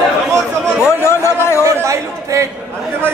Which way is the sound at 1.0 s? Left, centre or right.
Left.